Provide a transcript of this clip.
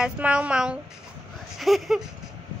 মাউ মাউ।